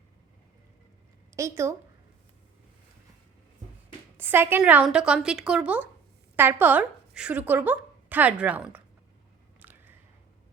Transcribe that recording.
এই তো সেকেন্ড রাউন্ডটা কমপ্লিট করব, তারপর শুরু করব থার্ড রাউন্ড।